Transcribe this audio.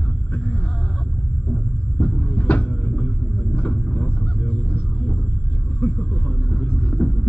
Ну, базара нет, никто не сомневался, но я лучше. Ладно, 10.